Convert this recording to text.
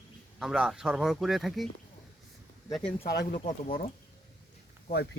আমরা সরবরাহ করে থাকি। দেখেন চারাগুলো কত বড়, কয় ফিট।